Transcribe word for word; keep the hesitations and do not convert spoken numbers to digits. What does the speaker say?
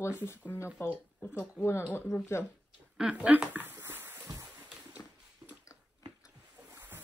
Лососик у меня упал кусок. Вон он, в руке.